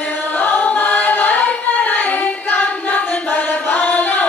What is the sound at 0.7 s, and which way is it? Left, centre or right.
Singing, left.